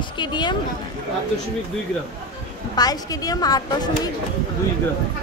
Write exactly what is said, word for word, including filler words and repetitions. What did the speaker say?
KDM আট দশমিক দুই গ্রাম। বাইশ কেডিএম আট দশমিক দুই গ্রাম।